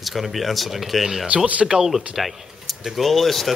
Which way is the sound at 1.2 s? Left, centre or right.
Right.